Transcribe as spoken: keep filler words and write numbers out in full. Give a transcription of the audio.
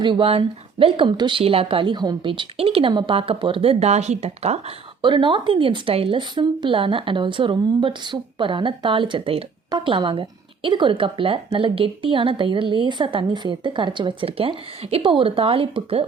Everyone, welcome to Sheela Kali home page. இன்றைக்கி நம்ம பார்க்க போகிறது தாஹி தட்கா, ஒரு நார்த் இந்தியன் ஸ்டைலில் சிம்பிளான அண்ட் ஆல்சோ ரொம்ப சூப்பரான தாளிச்ச தயிர் பார்க்கலாம் வாங்க. இதுக்கு ஒரு கப்பில் நல்ல கெட்டியான தயிரை லேசாக தண்ணி சேர்த்து கரைச்சி வச்சுருக்கேன். இப்போ ஒரு தாளிப்புக்கு.